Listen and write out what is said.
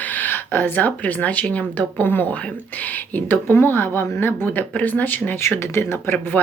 За призначенням допомоги. І допомога вам не буде призначена, якщо дитина перебуває.